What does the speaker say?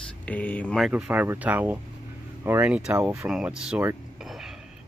A microfiber towel or any towel from what sort.